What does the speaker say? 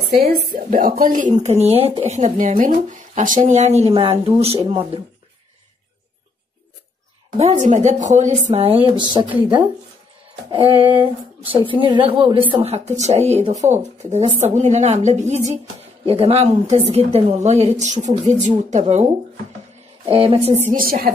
أساس بأقل إمكانيات إحنا بنعمله عشان يعني اللي ما عندوش المضرب. بعد ما داب خالص معايا بالشكل ده، شايفين الرغوه ولسه ما حطيتش اي إضافات. ده الصابون اللي أنا عاملاه بايدي يا جماعة، ممتاز جدا والله، يا ريت تشوفوا الفيديو وتتابعوه. ما تنسينيش يا حبيبتي.